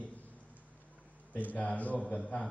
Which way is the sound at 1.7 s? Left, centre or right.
Left.